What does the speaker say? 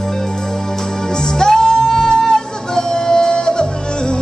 The skies above are blue.